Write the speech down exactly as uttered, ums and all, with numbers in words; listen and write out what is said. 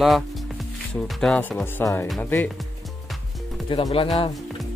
Sudah selesai. Nanti jadi tampilannya.